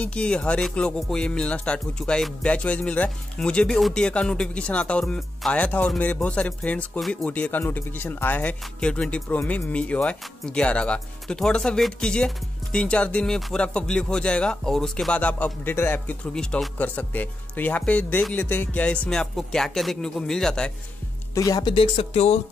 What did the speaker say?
कि हर एक लोगों को ये मिलना स्टार्ट हो चुका है, बैच वाइज मिल रहा है। मुझे भी OTA का नोटिफिकेशन आया था और मेरे बहुत सारे फ्रेंड्स को भी OTA का नोटिफिकेशन आया है K20 Pro में MIUI 11 का। तो थोड़ा सा वेट कीजिए, 3-4 दिन में पूरा पब्लिक हो जाएगा और उसके बाद आप अपडेटर ऐप के थ्रू भी इंस्टॉल कर सकते हैं। तो यहाँ पे देख लेते हैं क्या इसमें आपको क्या क्या देखने को मिल जाता है। तो यहाँ पे देख सकते हो।